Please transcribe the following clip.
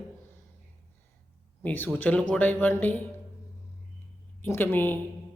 మీ సూచనలు కూడా ఇవ్వండి. ఇంకా మీ.